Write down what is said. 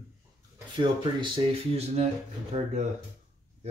Feel pretty safe using it compared to the